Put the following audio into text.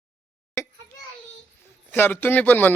Sir, तुम्ही पण म्हणा.